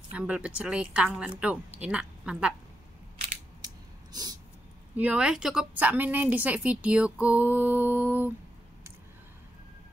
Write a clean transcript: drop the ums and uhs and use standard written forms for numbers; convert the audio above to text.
Sambal pecel Kang Lento, enak, mantap. Ya wes, cukup sakmene dhisik videoku.